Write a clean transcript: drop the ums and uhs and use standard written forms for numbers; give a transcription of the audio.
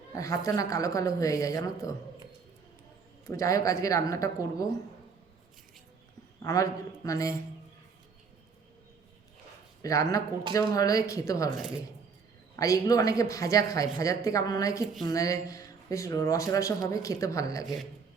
আর হাতটা না কালো কালো হয়ে যায় জানো তো। তো যাই হোক, আজকে রান্নাটা করব। আমার মানে রান্না করতে যেমন ভালো লাগে, খেতেও ভালো লাগে। আর এগুলো অনেকে ভাজা খায়, ভাজার থেকে আমার মনে হয় কি মানে বেশ রসা রসা হবে, খেতে ভালো লাগে।